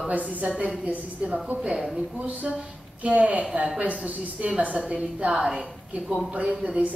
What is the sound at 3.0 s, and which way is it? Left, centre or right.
A woman's voice, right.